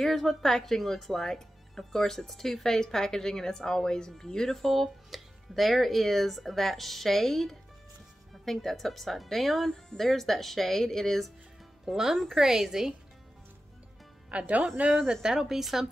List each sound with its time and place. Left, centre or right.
0.1 s speech: centre
11.8 s a woman's voice: centre
14.3 s speech: right
15.2 s a woman's voice: centre